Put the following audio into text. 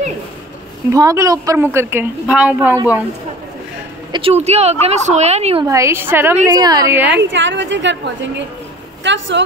भौंक लो ऊपर मुँह करके, भाव भाव भाव। ये चूतिया हो गया, मैं सोया नहीं हूँ भाई, शर्म नहीं आ रही है। 4 बजे घर पहुँचेंगे, कब सो।